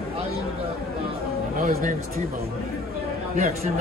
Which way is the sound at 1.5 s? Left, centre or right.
Right.